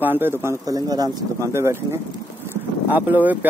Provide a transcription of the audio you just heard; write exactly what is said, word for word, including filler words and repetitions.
दुकान पे दुकान खोलेंगे, आराम से दुकान पे बैठेंगे। आप लोग।